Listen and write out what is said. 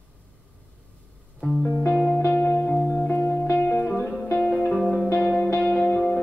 (no speech)